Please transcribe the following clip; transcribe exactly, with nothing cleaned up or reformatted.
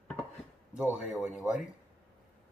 Долго его не вари.